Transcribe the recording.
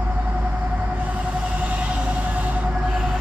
(no speech)